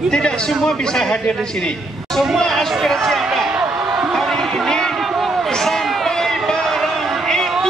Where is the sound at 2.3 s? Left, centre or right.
Centre.